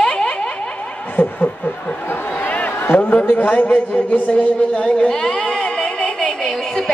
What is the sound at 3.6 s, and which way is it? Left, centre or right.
Speech, left.